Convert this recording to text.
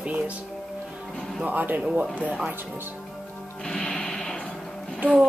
Is. Not, I don't know what the item is. Door.